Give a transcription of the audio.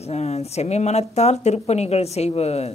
செம்மைமனத்தால் திருப்பணிகள்.